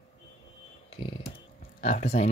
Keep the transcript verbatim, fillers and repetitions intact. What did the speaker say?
Okay, after signing.